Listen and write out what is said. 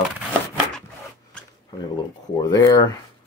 Probably have a little core there.